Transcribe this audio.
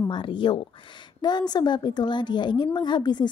Mario. Dan sebab itulah dia ingin menghabisi.